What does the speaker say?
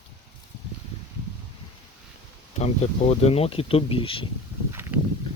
Там, де поодинокі, то більші.